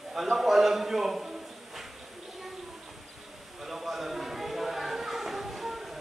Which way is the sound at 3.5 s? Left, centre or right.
Centre.